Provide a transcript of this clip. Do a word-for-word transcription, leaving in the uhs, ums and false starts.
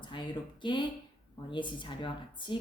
자유롭게 어, 예시 자료와 같이.